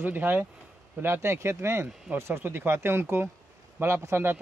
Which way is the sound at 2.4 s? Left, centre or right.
Right.